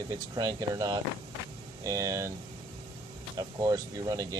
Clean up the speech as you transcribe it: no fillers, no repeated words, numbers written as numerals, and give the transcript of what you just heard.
If it's cranking or not. And of course, if you run a game.